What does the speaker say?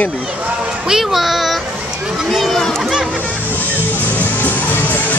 Candy. We won.